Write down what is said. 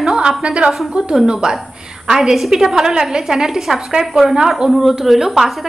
আপনাদের অসংখ্য ধন্যবাদ। আর রেসিপিটা ভালো লাগলে চ্যানেলটি সাবস্ক্রাইব করে নেওয়ার অনুরোধ রইল। পাশে।